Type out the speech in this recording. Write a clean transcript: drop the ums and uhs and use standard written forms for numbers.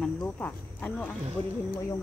Lupa. Ano ang burihin mo yung